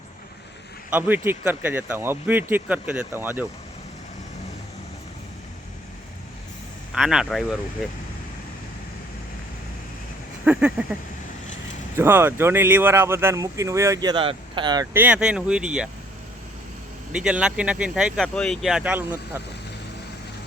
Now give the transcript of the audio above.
अभी ठीक करके देता हूँ, अभी ठीक करके देता हूँ. આ જો, આના ડ્રાઈવરો છે. જો જોની લીવર આ બધાને મૂકીને વયો ગયા હતા, ટે થઈને હુઈ રહ્યા. ડીઝલ નાખી નાખીને થાક્યા તોય ગયા, ચાલુ નથી થતું.